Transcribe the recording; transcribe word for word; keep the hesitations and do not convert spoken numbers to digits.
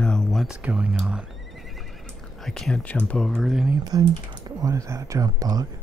Know what's going on. I can't jump over anything. What is that, a giant bug?